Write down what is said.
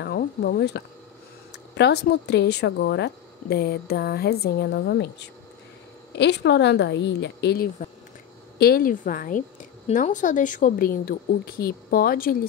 Então, vamos lá. Próximo trecho agora da resenha novamente. Explorando a ilha, ele vai não só descobrindo o que pode lhe